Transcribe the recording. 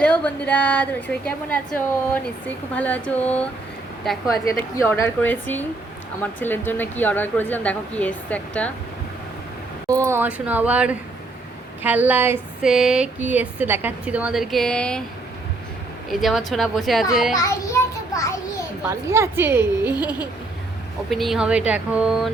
Hello বন্ধুরা, তোমরা সবাই কেমন আছো? নিশ্চয়ই খুব ভালো আছো। দেখো আজকে একটা কি অর্ডার করেছি, আমার ছেলের জন্য কি অর্ডার করেছিলাম, দেখো কি এসছে একটা। ও আমার শোনো আবার খেলনা এসছে, কি এসছে দেখাচ্ছি তোমাদেরকে। এই যে আমার ছোনা বসে আছে, বালি আছে, ওপেনিং হবে এটা এখন।